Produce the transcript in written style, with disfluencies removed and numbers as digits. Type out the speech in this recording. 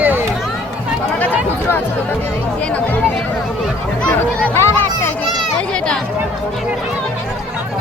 আমার কাছে খুচরো আছে, ওটা দিয়ে দিয়ে না। হ্যাঁ হ্যাঁ, এই যে এটা।